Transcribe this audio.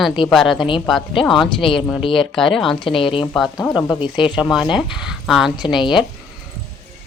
தீபாராதனையும் பார்த்துட்டு ஆஞ்சநேயர் முன்னாடியே இருக்கார். ஆஞ்சநேயரையும் பார்த்தோம். ரொம்ப விசேஷமான ஆஞ்சநேயர்.